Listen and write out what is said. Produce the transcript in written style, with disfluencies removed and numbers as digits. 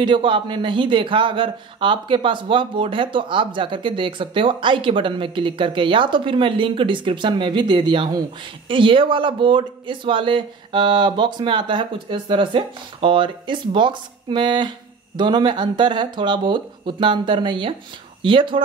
Video को आपने नहीं देखा, अगर आपके पास वह बोर्ड है तो आप जाकर के देख सकते हो आई के बटन में क्लिक करके, या तो फिर मैं लिंक डिस्क्रिप्शन में भी दे दिया हूँ। ये वाला बोर्ड इस वाले बॉक्स में आता है कुछ इस तरह से, और इस बॉक्स में दोनों में अंतर है थोड़ा बहुत, उतना अंतर नहीं है। ये थोड़ा